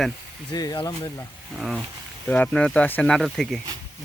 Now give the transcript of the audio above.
জি আলহামদুলিল্লাহ। ও, তো আপনারা তো আসছেন নাটোর থেকে।